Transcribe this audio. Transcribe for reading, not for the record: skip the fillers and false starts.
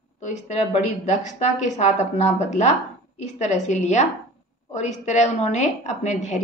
तो इस तरह बड़ी दक्षता के साथ अपना बदला इस तरह से लिया और इस तरह उन्होंने अपने धैर्य।